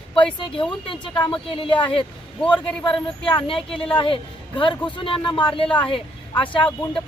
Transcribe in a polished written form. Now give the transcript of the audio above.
पैसे घेऊन त्यांचे कामं केलेले आहेत. गोरगरिबांवरती अन्याय केलेला आहे. घर घुसून यांना मारलेलं आहे. अशा गुंड.